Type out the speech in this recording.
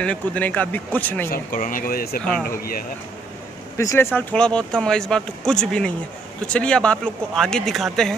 कूदने का भी कुछ नहीं है, कोरोना की वजह से बंद हो गया है। पिछले साल थोड़ा बहुत था, मगर इस बार तो कुछ भी नहीं है। तो चलिए अब आप लोग को आगे दिखाते हैं।